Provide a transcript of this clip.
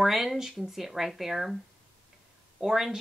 Orange, you can see it right there. Orange.